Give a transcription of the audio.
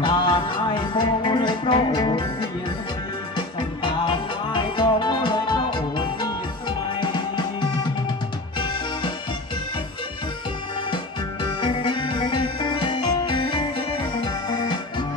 ตา นายបងអើយ ប្អូនមានថ្មី សង្សារណាយបងអើយ ប្អូនមានថ្មី។